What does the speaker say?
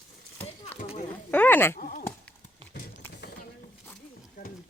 เออน่ะ